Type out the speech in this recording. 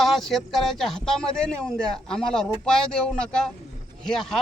हा शेतकऱ्याच्या हातामध्ये नेऊन द्या, आम्हाला रुपया देऊ नका. हे हा.